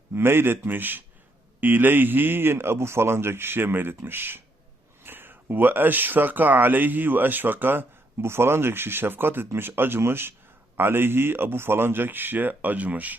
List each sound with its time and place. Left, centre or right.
0.1 s speech: right